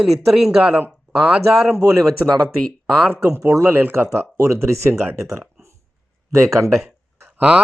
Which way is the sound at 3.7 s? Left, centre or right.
Right.